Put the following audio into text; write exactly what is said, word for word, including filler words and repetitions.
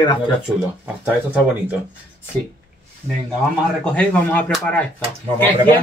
Mira qué chulo. Hasta esto está bonito. Sí. Venga, vamos a recoger y vamos a preparar esto. Vamos a preparar.